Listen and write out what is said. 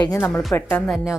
കഴിഞ്ഞ് നമ്മൾ പെട്ടെന്ന് തന്നെ.